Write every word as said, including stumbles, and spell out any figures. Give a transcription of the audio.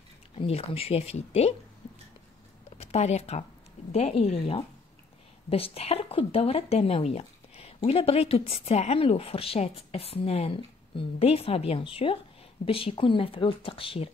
ندير لكم شوية في يدي بطريقة دائريه باش تحركوا الدورة الدموية. ولا بغيتوا تستعملوا فرشاه أسنان نظيفة bien sûr باش يكون مفعول التقشير.